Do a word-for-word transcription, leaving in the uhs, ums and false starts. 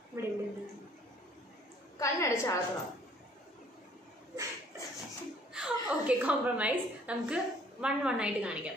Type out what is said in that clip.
ഇവിടെ ഇവിടെ ഇവിടെ. കണ്ണടച്ച് ആക്കണം. Okay, compromise. നമുക്ക് വൺ വൺ ആയിട്ട് കാണിക്കാം.